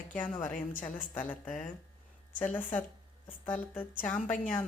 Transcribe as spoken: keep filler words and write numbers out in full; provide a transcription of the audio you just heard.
എന്ന് പറയും ചില സ്ഥലത്ത്, ചില സ്ഥലത്ത് ചാമ്പങ്ങ.